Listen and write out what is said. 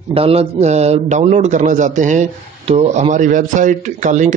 Download करना चाहते हैं तो हमारी वेबसाइट का लिंक।